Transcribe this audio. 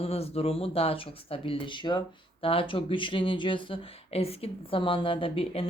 Durumu daha çok stabilleşiyor. Daha çok güçleniyorsun. Eski zamanlarda bir